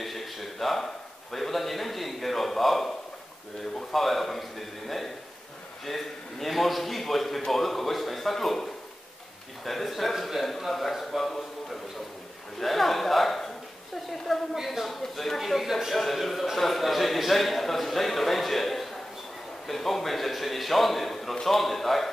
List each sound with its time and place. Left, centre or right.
0.0 s speech: centre
3.9 s a man's voice: centre
9.7 s a man's voice: centre